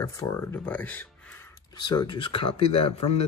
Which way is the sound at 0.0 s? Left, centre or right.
Centre.